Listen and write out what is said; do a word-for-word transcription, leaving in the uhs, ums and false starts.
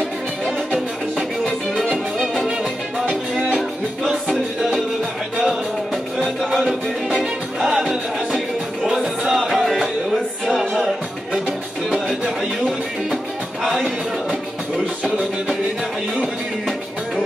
هذا العشق والسهر. تفصل درب الأعداء ما تعرفي هذا العشق والسهر والسهر. سواد عيوني حيرة والشوق بين عيوني.